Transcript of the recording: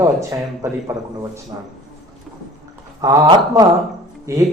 అధ్యాయం 10, 11 వచనాలు. ఆ ఆత్మ ఏ